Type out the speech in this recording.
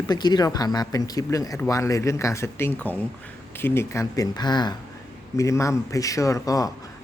เมื่อกี้ที่เราผ่านมาเป็นคลิปเรื่อง Advanced เลยเรื่องการ setting ของคลินิกการเปลี่ยนผ้า Minimum Pressure แล้วก็